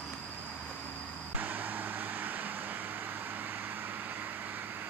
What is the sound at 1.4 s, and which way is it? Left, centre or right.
Vehicle, right.